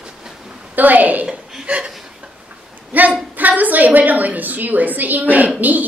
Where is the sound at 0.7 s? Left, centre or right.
Right.